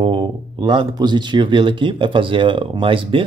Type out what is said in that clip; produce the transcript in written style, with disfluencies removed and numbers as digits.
O lado positivo dele aqui vai fazer o mais B,